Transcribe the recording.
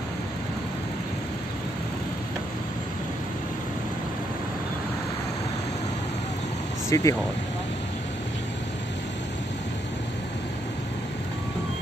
City Hall.